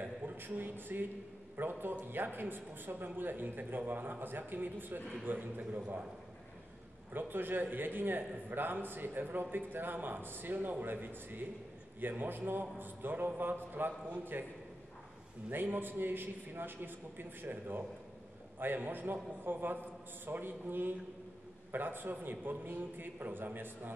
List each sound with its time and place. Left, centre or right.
0.0 s a man's voice: right
7.2 s a man's voice: right
15.5 s a man's voice: right